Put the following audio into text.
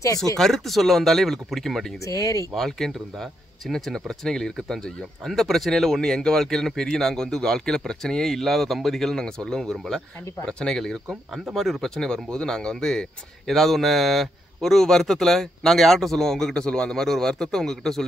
கருத்து சொல்ல வந்தாலே இவளுக்கு பிடிக்க மாட்டேங்குது. வாழ்க்கைன்னு இருந்தா சின்ன சின்ன பிரச்சனைகள் இருக்கத்தான் செய்யும். அந்த பிரச்சனையில ஒண்ணு எங்க வாழ்க்கையில பெரிய நாங்க வந்து வாழ்க்கையில பிரச்சனையே இல்லாத தம்பதிகள் நாங்க சொல்லவும் விரும்பல. பிரச்சனைகள் இருக்கும். அந்த மாதிரி ஒரு பிரச்சனை வரும்போது நாங்க வந்து ஏதாவது ஒண்ணு ஒரு வருத்தத்துல நாங்க யார்கிட்ட சொல்லுவோம், உங்ககிட்ட சொல்லுவோம். அந்த மாதிரி ஒரு வருத்தத்தை உங்ககிட்ட சொல்லி.